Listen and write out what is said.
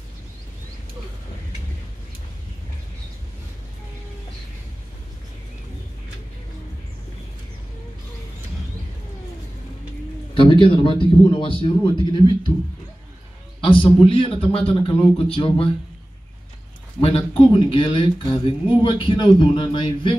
Kaya vei keda na Vakatekivu na wase 2 tikina e 7. A sa bulia na tamata na Kalou ko Jiova mai na kuvu ni qele ka ceguva ki na ucuna na icegu